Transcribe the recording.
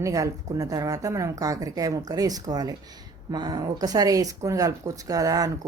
అన్నీ కలుపుకున్న తర్వాత మనం కాకరకాయ ముక్కలు వేసుకోవాలి. ఒకసారి వేసుకొని కలుపుకోవచ్చు కదా.